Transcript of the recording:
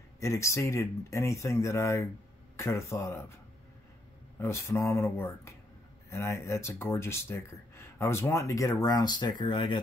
It exceeded anything that I could have thought of. That was phenomenal work. And that's a gorgeous sticker. I was wanting to get a round sticker. I got